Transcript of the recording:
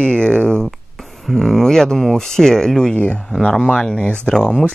Я думаю, все люди нормальные, здравомыслящие.